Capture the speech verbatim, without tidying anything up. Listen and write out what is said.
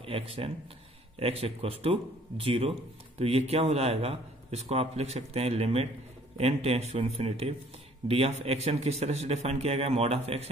X n x equals to zero. तो ये क्या हो जाएगा, इसको आप लिख सकते हैं limit n tends to infinity d of x n किस तरह से डिफाइन किया गया, mod of x.